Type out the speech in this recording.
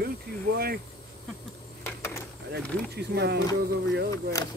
Gucci, boy. That Gucci smile. Put those over your other glasses.